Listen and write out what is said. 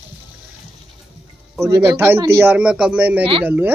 और ये बैठा इंतजार में कब मैं मैगी डालूं है।